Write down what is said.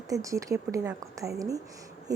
ಮತ್ತು ಜೀರಿಗೆ ಪುಡಿನ ಹಾಕ್ಕೋತಾ ಇದ್ದೀನಿ. ಈ.